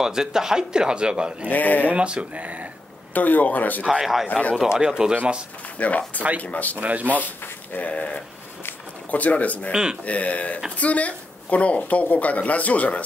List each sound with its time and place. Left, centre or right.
0.0 s speech: centre
1.5 s speech: left
1.9 s speech: right
3.2 s speech: left
4.0 s speech: centre
4.3 s speech: left
4.6 s speech: centre
5.8 s speech: left
6.8 s speech: right
7.4 s a sound: left
7.9 s speech: left
9.7 s speech: centre
10.0 s speech: left